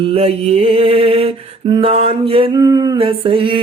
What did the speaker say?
இல்லையே, நான் என்ன.